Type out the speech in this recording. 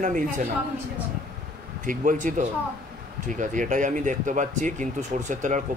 না মিলছে না? ঠিক বলছি তো? ঠিক আছে, এটাই আমি দেখতে পাচ্ছি। কিন্তু সর্ষের তেল আর।